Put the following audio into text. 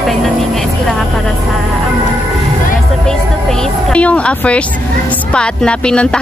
Na ni nga eskwelahan para sa amon, sa face to face. Yung first spot na pinuntahan.